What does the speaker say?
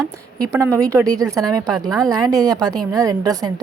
இப்போ நம்ம வீட்டோட டீட்டெயில்ஸ் எல்லாமே பார்க்கலாம். லேண்ட் ஏரியா பார்த்தீங்கன்னா 2.5 சென்ட்.